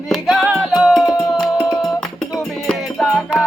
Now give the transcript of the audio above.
निघालो, तुम्ही येता का?